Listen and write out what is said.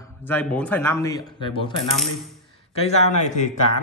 Dày 4,5 đi, dày 4,5 đi. Cây dao này thì cán.